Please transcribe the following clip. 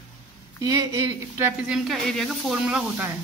ये ट्रेपेजियम का एरिया का फॉर्मूला होता है।